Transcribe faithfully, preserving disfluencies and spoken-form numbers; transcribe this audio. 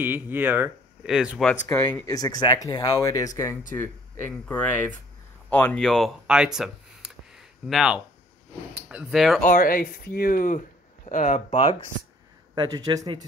Here is what's going is exactly how it is going to engrave on your item. Now, there are a few uh, bugs that you just need to